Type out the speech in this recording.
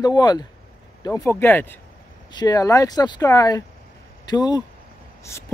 The world. Don't forget, share, like, subscribe to.